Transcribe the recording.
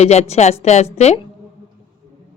যাচ্ছে আস্তে আস্তে।